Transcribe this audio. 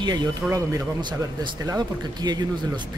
Y hay otro lado, mira, vamos a ver de este lado porque aquí hay unos de los